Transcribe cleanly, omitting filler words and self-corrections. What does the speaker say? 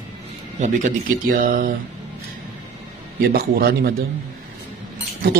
Grabe kadikit ya bakuran ni madam. Puto.